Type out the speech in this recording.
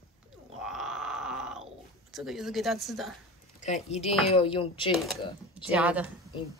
哇，这个也是给他吃的，看，一定要用这个夹的。你。